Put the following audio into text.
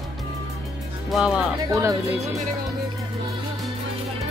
वाह वाह, पूरा विलेज।